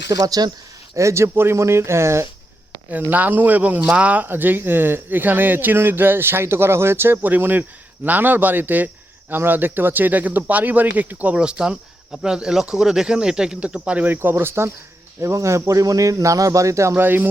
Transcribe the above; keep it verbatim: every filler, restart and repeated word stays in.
দেখতে পাচ্ছেন এই যে পরিমণির আহ, নানু এবং মা যে আহ, এখানে চিরনিদ্রায় শায়িত করা হয়েছে পরিমণির নানার বাড়িতে। আমরা দেখতে পাচ্ছি এটা কিন্তু পারিবারিক একটি কবরস্থান। আপনারা লক্ষ্য করে দেখেন, এটা কিন্তু একটা পারিবারিক কবরস্থান এবং আহ, পরিমণির নানার বাড়িতে আমরা এই।